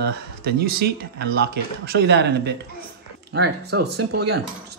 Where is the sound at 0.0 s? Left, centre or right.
Right.